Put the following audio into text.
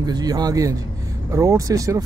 जी यहाँ आ गए हैं जी। रोड से सिर्फ।